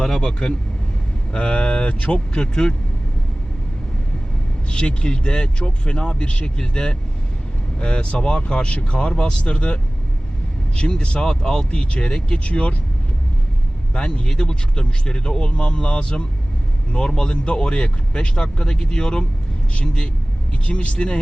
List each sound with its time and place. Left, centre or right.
0.0 s speech: centre
1.3 s speech: left
4.7 s speech: left
13.9 s speech: left